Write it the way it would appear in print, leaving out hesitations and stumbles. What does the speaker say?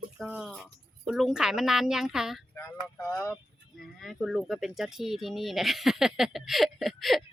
ก็คุณลุงขายมานานยังคะ นานแล้วครับ นะคุณลุงก็เป็นเจ้าที่ที่นี่นะ